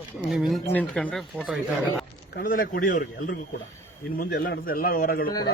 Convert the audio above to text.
ನೀವು ಹಿಂಗೆ ನಿಂತ್ಕೊಂಡ್ರೆ ಫೋಟೋ ಇದಾಗಲ್ಲ. ಕನ್ನಡದಲ್ಲೇ ಕೊಡಿ ಅವ್ರಿಗೆ ಎಲ್ರಿಗೂ ಕೂಡ. ಇನ್ನು ಮುಂದೆ ಎಲ್ಲ ನಡೆದ ಎಲ್ಲ ವ್ಯವಹಾರಗಳು ಕೂಡ.